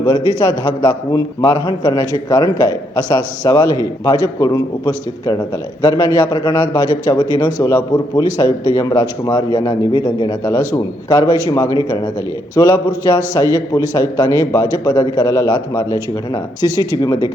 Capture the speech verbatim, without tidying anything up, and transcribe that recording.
वर्दीचा धाक दाखवून मारहाण करण्याचे कारण काय, असा सवालही भाजपकडून उपस्थित करण्यात आलाय. दरम्यान, या प्रकरणात भाजपच्या वतीनं सोलापूर पोलीस आयुक्त एम राजकुमार यांना निवेदन देण्यात आलं असून कारवाईची मागणी करण्यात आली आहे. सोलापूरच्या सहाय्यक पोलीस आयुक्ताने भाजप पदाधिकाऱ्याला लाथ मारल्याची घटना सीसीटीव्हीमध्ये.